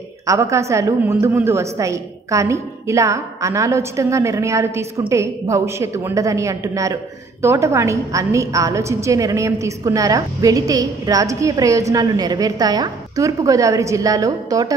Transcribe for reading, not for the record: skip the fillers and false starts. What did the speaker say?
అవకాశాలు ముందు ముందు వస్తాయి. కానీ ఇలా అనాలోచితంగా నిర్ణయాలు తీసుకుంటే భవిష్యత్తు ఉండదని అంటున్నారు. తోటవాణి అన్నీ ఆలోచించే నిర్ణయం తీసుకున్నారా? వెళితే రాజకీయ ప్రయోజనాలు నెరవేరుతాయా? తూర్పుగోదావరి జిల్లాలో తోట